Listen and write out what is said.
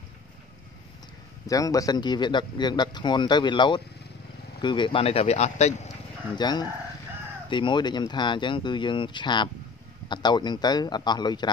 អញ្ចឹងបើសិនជាវាដឹកយើងដឹកធ្ងន់ទៅវាលោតគឺវាបានន័យថាវាអស់តិចអញ្ចឹងទី1ដូចខ្ញុំថាអញ្ចឹងគឺយើងឆាបអាតូចហ្នឹងទៅអត់អស់លុយច្រើន។